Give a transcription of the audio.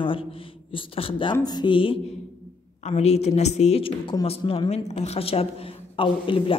يستخدم في عملية النسيج ويكون مصنوع من الخشب أو البلاستيك.